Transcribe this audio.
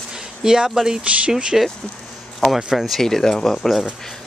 Yeah, buddy, shoot it. All my friends hate it though, but whatever.